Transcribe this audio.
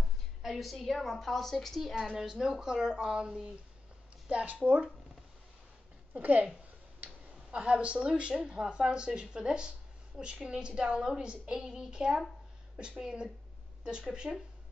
As you see here, I'm on PAL 60 and there's no color on the dashboard. Okay, I have a solution. I found a solution for this. What you can need to download is AVCam, which will be in the description.